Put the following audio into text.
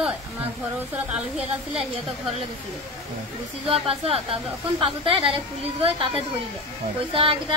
আমাৰ ঘৰৰ ওচৰত আলহী এটা আছিলে, সিহঁতৰ ঘৰলৈ গুচি গ'ল। গুচি যোৱাৰ পাছত তাৰপিছত অকণ পাছতে ডাইৰেক্ট পুলিচ গৈ তাতে ধৰিলে। পইচাকেইটা।